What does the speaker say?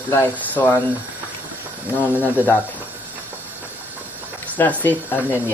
Like so, and no, mi nuh do that. So that's it, and then, yeah.